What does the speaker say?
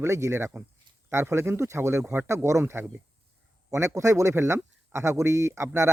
বেলায় জেলে রাখুন, তার ফলে কিন্তু ছাগলের ঘরটা গরম থাকবে। অনেক কথাই বলে ফেললাম, আশা করি আপনারা।